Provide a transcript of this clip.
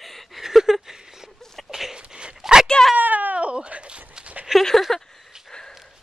Echo!